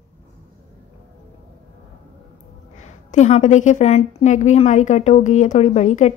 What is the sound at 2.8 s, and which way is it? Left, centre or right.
A woman's voice, left.